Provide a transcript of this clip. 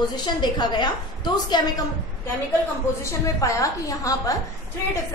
Composition देखा गया तो उस केमिकल कंपोजिशन में पाया कि यहाँ पर 3 डिफरेंट।